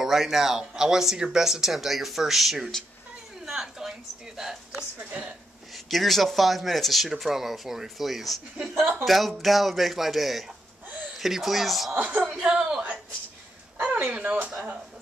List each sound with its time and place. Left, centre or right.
0.0 s a woman's voice: centre
5.9 s speech: centre
12.0 s speech: right
12.4 s a woman's voice: centre; by 14.5 s right